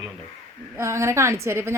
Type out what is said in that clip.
അങ്ങനെ കാണിച്ചു തരാം. ഇപ്പം.